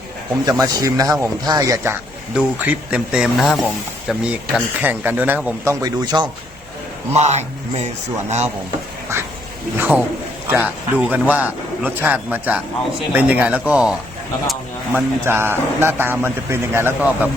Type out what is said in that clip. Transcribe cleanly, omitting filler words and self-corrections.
ผมจะมาชิมนะครับผมถ้าอยากจะดูคลิปเต็มๆนะครับผมจะมีการแข่งกันด้วยนะครับผมต้องไปดูช่อง ไมเมส่วนนะครับผมไปเราจะดูกันว่ารสชาติมันจะเป็นยังไงแล้วก็ มันจะหน้าตามันจะเป็นยังไงแล้วก็แบบ